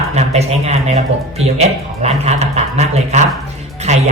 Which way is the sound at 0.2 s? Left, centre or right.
Right.